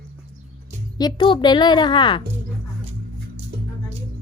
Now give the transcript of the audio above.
หยิบธูปได้เลยนะคะ